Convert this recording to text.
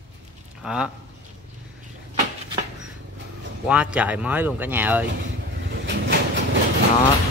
Đó. Quá trời mới luôn cả nhà ơi. Đó.